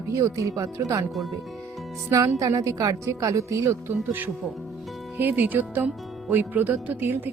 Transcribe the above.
ও তিলপাত্র দান করবে। স্নান দানাদি কার্যে কালো তিল অত্যন্ত শুভ। হে দ্বিজোত্তম, ওই প্রদত্ত তিল থেকে।